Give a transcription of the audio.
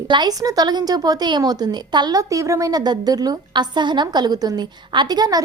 లైస్ను తొలగించకపోతే ఏమవుతుంది? తలలో తీవ్రమైన దద్దుర్లు, అసహనం కలుగుతుంది. అతిగా.